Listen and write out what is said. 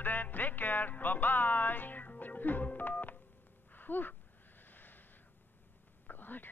Then take care. Bye bye. God.